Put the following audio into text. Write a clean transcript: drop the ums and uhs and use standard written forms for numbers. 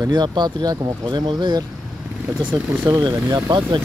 Avenida Patria, como podemos ver, este es el crucero de Avenida Patria.